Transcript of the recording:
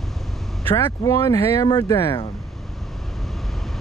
Track one, hammer down.